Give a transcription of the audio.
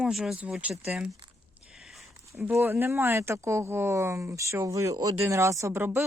Можу озвучити. Бо немає такого, що ви один раз обробили.